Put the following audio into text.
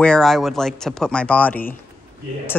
Where I would like to put my body to.